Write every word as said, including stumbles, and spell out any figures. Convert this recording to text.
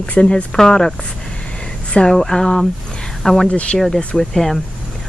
And his products. So um, I wanted to share this with him.